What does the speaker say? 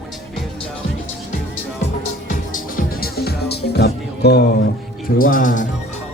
ครับก็ถือว่า